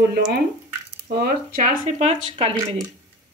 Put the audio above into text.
लौंग और 4 से 5 काली मिर्च।